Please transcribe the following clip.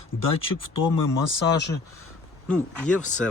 Датчик втоми, масажі. Ну, є все.